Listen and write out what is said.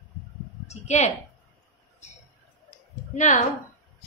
ठीक है। Now